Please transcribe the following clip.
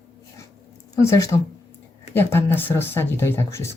No zresztą, jak pan nas rozsadzi, to i tak wszystko.